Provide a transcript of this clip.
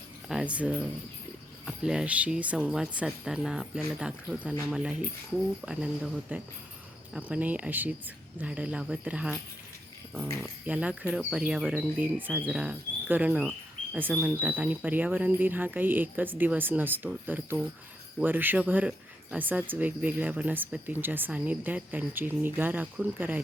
आज आपल्याशी संवाद साधताना, आपल्याला दाखवताना मलाही खूप आनंद होत आहे. आपणही अशीच झाडं लावत राहा. याला खरं पर्यावरण दिन साजरा करणं असं म्हणतात आणि पर्यावरण दिन हा काही एकच दिवस नसतो, तर तो वर्षभर असाच वेगवेगळ्या वनस्पतींच्या सानिध्यात त्यांची निगा राखून करायचा.